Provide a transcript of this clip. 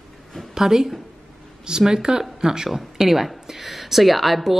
Putty? Smooth coat? Not sure. Anyway, so yeah, I bought